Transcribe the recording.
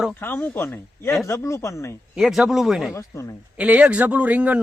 ઠામુકો નહીં, એક ઝબલું પણ નહીં. એક ઝબલું બી નહીં. વસ્તુ નહીં. એટલે એક ઝબલું રીંગણ.